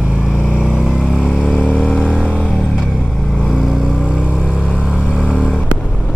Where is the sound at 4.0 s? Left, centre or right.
Right.